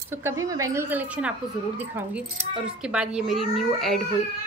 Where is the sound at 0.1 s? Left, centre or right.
Centre.